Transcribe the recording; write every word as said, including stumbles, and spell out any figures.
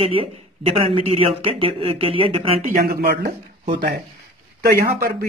लिए different material के, के लिए different Young's modulus होता है। तो यहाँ पर भी।